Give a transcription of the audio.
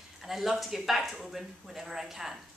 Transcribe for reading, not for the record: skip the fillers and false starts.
And I love to give back to Oban whenever I can.